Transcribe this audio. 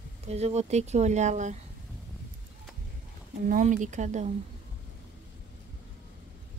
Depois eu vou ter que olhar lá o nome de cada um.